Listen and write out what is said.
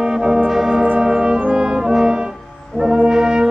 (no speech)